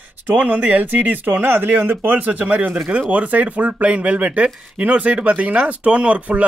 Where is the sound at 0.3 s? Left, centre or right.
Right.